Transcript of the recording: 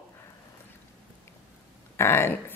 And